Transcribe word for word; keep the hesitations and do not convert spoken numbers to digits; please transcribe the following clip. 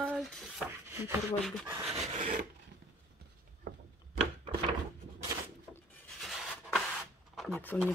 Не порвать бы. Нет, он не.